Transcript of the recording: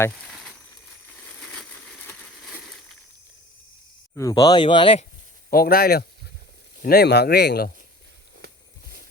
ไปมาเลย ออกได้เลย นี่หมากเร่งเลย